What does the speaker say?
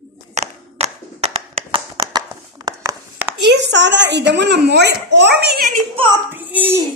I sada idemo na moj omiljeni pop it.